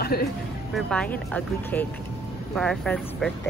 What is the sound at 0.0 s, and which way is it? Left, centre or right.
Speech, left.